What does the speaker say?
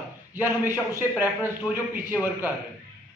यार, हमेशा उसे प्रेफरेंस दो जो पीछे वर्क कर रहे हैं।